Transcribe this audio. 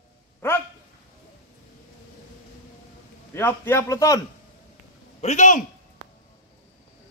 Gerak. Tiap-tiap peleton. Berhitung.